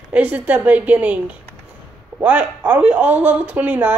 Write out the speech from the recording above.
This is the beginning. Why are we all level 29?